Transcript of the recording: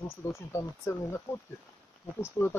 Потому что это очень там ценные находки. Но то, что это